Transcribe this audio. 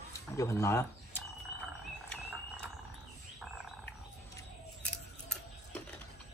Chụp hình nổi không?